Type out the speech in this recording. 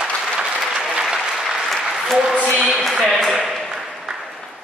40-30.